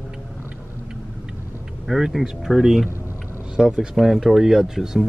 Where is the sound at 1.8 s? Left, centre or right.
Centre.